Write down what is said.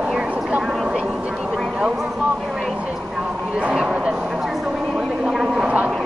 Here, so companies that you didn't even know were involved in racing, you discover that they are. One of the companies we're talking